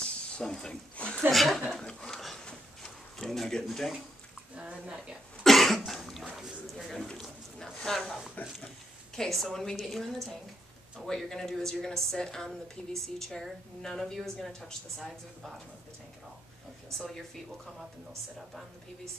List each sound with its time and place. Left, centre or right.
0.0 s a sound: centre
0.9 s speech: left
1.3 s a woman's voice: centre
1.8 s a sound: centre
4.6 s a woman's voice: right
5.4 s cough: centre
6.3 s a woman's voice: centre
7.5 s a woman's voice: centre